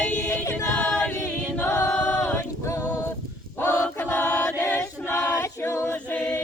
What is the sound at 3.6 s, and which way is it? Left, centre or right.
Choir, left.